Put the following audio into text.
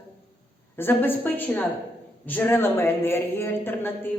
Забезпечена джерелами енергії альтернативними.